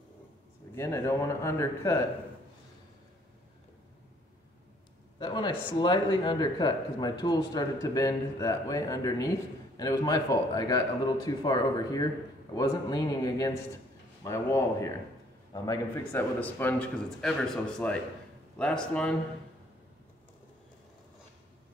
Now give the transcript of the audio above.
So again, I don't want to undercut. That one I slightly undercut because my tool started to bend that way underneath, and it was my fault. I got a little too far over here. I wasn't leaning against my wall here. I can fix that with a sponge because it's ever so slight. Last one.